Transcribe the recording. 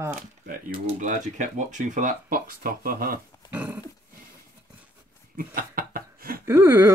Bet you're all glad you kept watching for that box topper, huh? Ooh.